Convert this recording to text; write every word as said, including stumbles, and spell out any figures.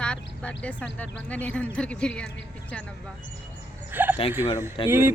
Sir birthday సందర్భంగా నేను అందరికి biryani తినిపించానబ్బా. Thank you madam, thank you.